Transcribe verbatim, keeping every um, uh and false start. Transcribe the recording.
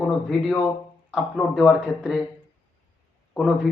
কোনো video upload দেওয়ার ক্ষেত্রে, কোনো।